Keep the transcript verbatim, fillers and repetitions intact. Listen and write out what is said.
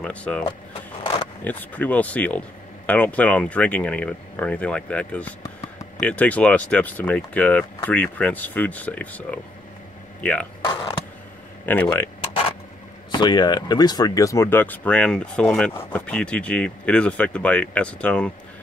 So it's pretty well sealed. I don't plan on drinking any of it or anything like that, because it takes a lot of steps to make uh, three D prints food safe, so yeah. Anyway, so yeah, at least for Gizmodux brand filament of P E T G, it is affected by acetone.